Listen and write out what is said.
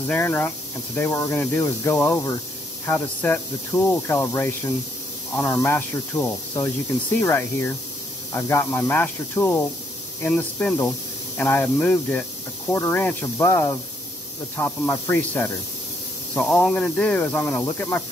Is Aaron Runk, and today what we're going to do is go over how to set the tool calibration on our master tool. So as you can see right here, I've got my master tool in the spindle and I have moved it a quarter inch above the top of my presetter. So all I'm going to do is I'm going to look at my